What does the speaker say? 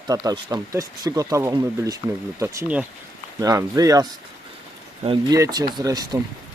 Tata już tam też przygotował, my byliśmy w Lutocinie. Miałem wyjazd, jak wiecie zresztą.